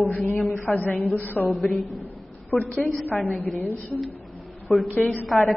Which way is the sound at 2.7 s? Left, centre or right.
Left.